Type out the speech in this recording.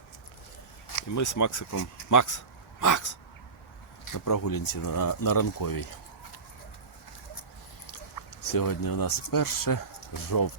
І ми з Максиком. Макс! Макс! На прогулянці на ранковій. Сьогодні у нас 1 жовтня.